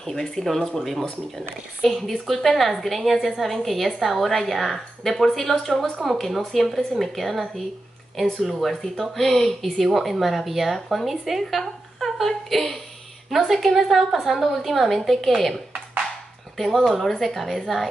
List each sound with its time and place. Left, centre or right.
0.0 s a woman's voice: centre
11.6 s a woman's voice: centre
13.5 s a woman's voice: centre